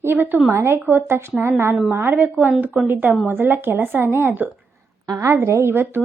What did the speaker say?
ಇವತ್ತು ಮನೆಗೆ ಹೋದ ತಕ್ಷಣ ನಾನು ಮಾಡಬೇಕು ಅಂದ್ಕೊಂಡಿದ್ದ ಮೊದಲ ಕೆಲಸನೇ ಅದು. ಆದರೆ ಇವತ್ತು.